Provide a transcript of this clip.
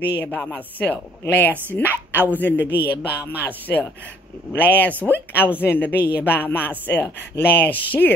Bed by myself. Last night I was in the bed by myself. Last week I was in the bed by myself. Last year.